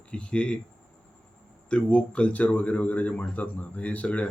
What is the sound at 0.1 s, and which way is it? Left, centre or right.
Speech, centre.